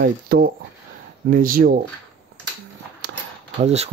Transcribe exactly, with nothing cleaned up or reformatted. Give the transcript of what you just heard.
ないとネジを外す。